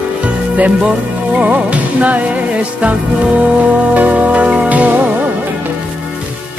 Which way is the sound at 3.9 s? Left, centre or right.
Right.